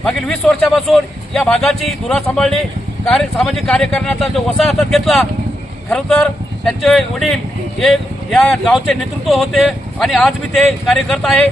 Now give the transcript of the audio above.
मागील 20 वर्षापासून या भागाची धुरा सांभाळली, सामाजिक कार्य करण्याचा जो वसा हातात घेतला. खरं तर त्यांचे वडील हे या गावचे नेतृत्व होते आणि आज मी ते कार्य करत आहे.